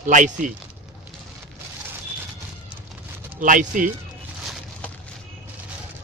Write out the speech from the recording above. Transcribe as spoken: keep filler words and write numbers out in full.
Lycee, Lycee.